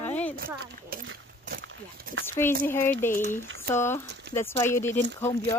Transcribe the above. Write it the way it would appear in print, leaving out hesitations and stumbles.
Right? Yeah. It's crazy hair day. So that's why you didn't comb your